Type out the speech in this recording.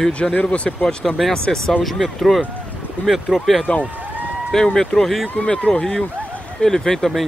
Rio de Janeiro você pode também acessar os metrô, o metrô, perdão. Tem o Metrô Rio, que o Metrô Rio ele vem também.